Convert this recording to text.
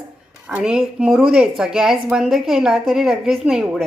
आणि मुरू द्यायचा. गॅस बंद केला तरी लगेच नाही उघडायचा.